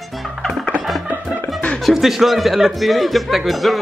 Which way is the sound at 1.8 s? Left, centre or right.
Centre.